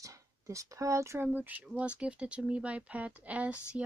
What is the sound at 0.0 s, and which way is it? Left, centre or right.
Speech, right.